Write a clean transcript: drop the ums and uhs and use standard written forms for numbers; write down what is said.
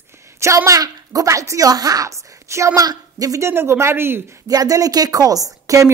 Chioma, go back to your house. Chioma, Davido no go marry you. The Adeleke curse came.